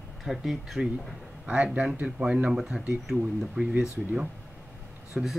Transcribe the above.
33. I had done till point number 32 in the previous video. So this